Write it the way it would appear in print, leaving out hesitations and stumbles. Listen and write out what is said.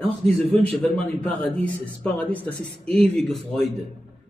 Auch diese Wünsche, wenn man im Paradies ist, Paradies, das ist ewige Freude.